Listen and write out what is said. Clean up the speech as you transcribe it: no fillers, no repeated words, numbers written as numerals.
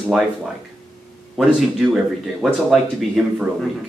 Life like? What does he do every day? What's it like to be him for a week?